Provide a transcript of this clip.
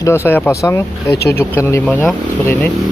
Sudah saya pasang ECU Juken 5 nya seperti ini.